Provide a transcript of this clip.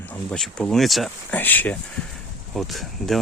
Бачу, полуниця ще. От де.